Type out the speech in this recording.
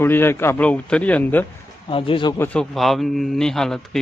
થોડી આપણે ઉતરીએ અંદર. આ જોઈ શકો છો વાવની હાલત.